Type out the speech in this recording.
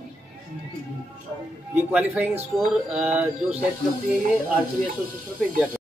ये qualifying score जो set करती है ये archery association of India.